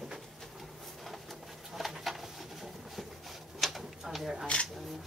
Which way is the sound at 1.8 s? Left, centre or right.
Centre.